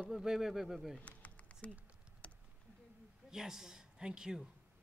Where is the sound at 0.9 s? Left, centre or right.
Left.